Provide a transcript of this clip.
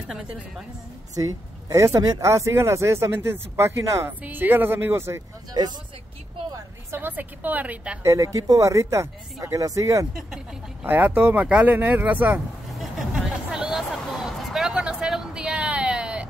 También tiene su página. Sí. Ellas también, síganlas, ellas también tienen su página. Sí. Síganlas, amigos. Nos llamamos Equipo Barrita. Somos Equipo Barrita. El Equipo Barrita, para que la sigan. Allá todo McAllen, raza. Saludos a todos. Espero conocer un día.